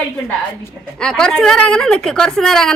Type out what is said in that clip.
ആ, കുറച്ചു നേരം അങ്ങനെ നിക്ക്, കുറച്ചു നേരം അങ്ങനെ.